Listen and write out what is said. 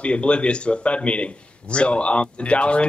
be oblivious to a Fed meeting. Really? So the dollar